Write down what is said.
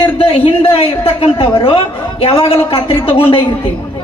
ಹಿಂದ ಇರ್ತಕ್ಕಂಥವರು ಯಾವಾಗಲೂ ಕತ್ರಿ ತಗೊಂಡೇ ಇರ್ತೀವಿ.